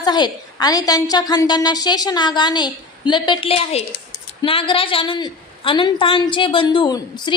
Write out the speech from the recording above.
आहेत आणि त्यांच्या खांद्यांना शेषनागाने लपेटले आहे. नागराज अनंतांचे बंधू श्री.